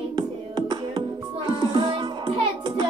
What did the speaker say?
Till you're slime. Head to toe.